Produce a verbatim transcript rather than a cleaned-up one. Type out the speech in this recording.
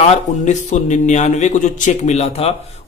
उन्नीस सौ निन्यानवे को जो चेक मिला था।